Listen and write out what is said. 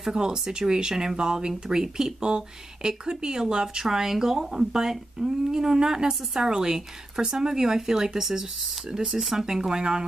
Difficult situation involving three people. It could be a love triangle, but you know, not necessarily. For some of you, I feel like this is something going on.